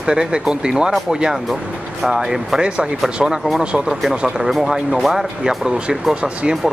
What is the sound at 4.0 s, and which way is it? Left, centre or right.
Speech, centre.